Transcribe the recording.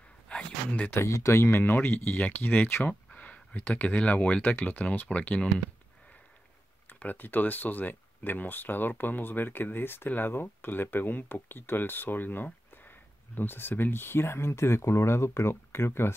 Hay un detallito ahí menor y aquí de hecho, ahorita que dé la vuelta, que lo tenemos por aquí en un platito de estos de mostrador, podemos ver que de este lado pues le pegó un poquito el sol, ¿no? Entonces se ve ligeramente decolorado, pero creo que va a